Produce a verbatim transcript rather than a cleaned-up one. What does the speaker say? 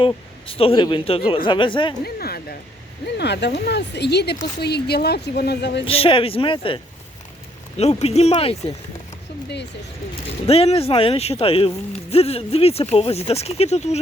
сто гривень, то завезе? Не треба. Не треба. Вона їде по своїх ділах і вона завезе. Ще візьмете? Ну, піднімайте. Щоб десять штук. Да я не знаю, я не вважаю. Дивіться по вазі. Та скільки тут вже?